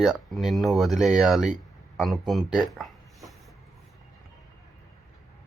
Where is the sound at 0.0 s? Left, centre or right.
Centre.